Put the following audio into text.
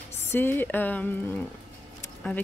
C'est avec